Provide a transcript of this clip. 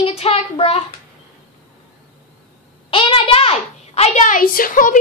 Attacked, bruh. And I die! I die! So.